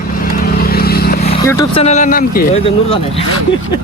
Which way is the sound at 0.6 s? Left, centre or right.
Left.